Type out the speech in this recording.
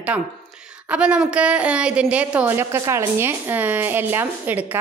കേട്ടോ. അപ്പോൾ നമുക്ക് ഇതിന്റെ തോലൊക്കെ കളഞ്ഞ് എല്ലാം എടുക്കാം.